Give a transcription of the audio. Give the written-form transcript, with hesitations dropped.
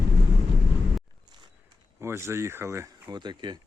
Ось заїхали в отаке.